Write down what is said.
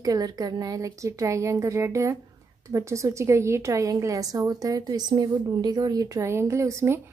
Colour करना है। Like ये ट्रायंगल रेड है तो बच्चा सोचेगा ये ट्रायंगल ऐसा होता है, तो इसमें वो ढूंढेगा और ये ट्रायंगल है उसमें।